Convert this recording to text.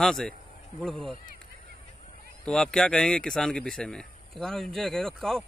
कहाँ से? गुड़पुर। तो आप क्या कहेंगे किसान के विषय में? किसानों जय कह रखा।